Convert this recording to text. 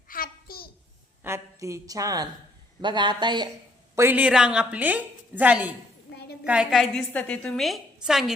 हत्ती. हत्ती. छान. बघा, आता पहिली रांग आपली झाली. काय काय दिसतं ते तुम्ही सांगितलं.